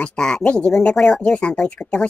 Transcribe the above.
ました。ぜひ自分でこれを13通り作ってほし